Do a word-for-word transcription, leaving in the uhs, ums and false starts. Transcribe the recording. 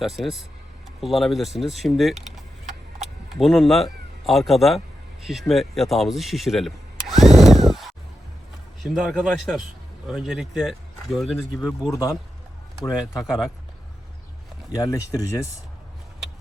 İsterseniz kullanabilirsiniz. Şimdi bununla arkada şişme yatağımızı şişirelim. Şimdi arkadaşlar, öncelikle gördüğünüz gibi buradan buraya takarak yerleştireceğiz.